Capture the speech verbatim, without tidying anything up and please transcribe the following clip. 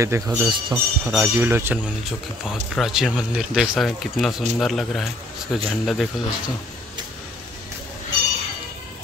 ये देखो दोस्तों राजीव लोचन मंदिर जो कि बहुत प्राचीन मंदिर, देख सकते हैं कितना सुंदर लग रहा है। इसका झंडा देखो दोस्तों।